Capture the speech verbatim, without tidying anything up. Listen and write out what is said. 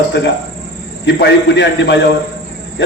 असतं का? ही पाळी कुणी आणली माझ्यावर? या.